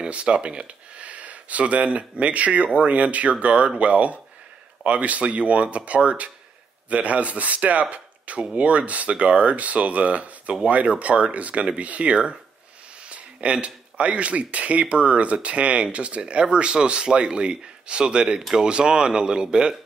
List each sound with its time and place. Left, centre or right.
0.0 s speech: right